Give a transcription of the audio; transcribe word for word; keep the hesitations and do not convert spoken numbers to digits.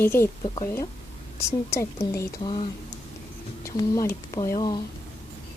되게 예쁠걸요? 진짜 예쁜데 이 도안. 정말 예뻐요.